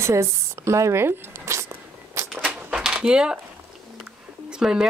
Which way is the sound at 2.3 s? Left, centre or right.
Centre.